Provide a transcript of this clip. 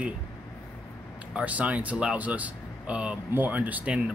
Our science allows us more understanding.